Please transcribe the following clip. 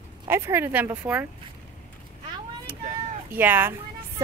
I've heard of them before. I want to go. Yeah.